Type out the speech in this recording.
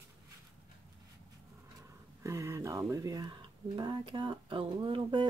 And I'll move you back out a little bit.